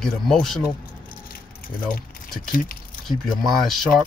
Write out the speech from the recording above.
Get emotional, to keep your mind sharp.